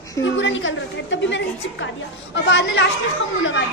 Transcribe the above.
ये पूरा निकल रखा है, तब भी मैंने इसे चिपका दिया और बाद में लास्ट में इसका मुंह लगा दिया।